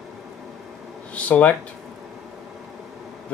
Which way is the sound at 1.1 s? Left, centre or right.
Centre.